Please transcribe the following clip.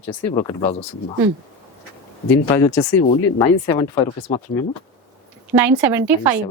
వచ్చేసి brocade blouse వస్తుంది మా. దీని ప్రైస్ వచ్చేసి ఓన్లీ ₹975 మాత్రమే. 975.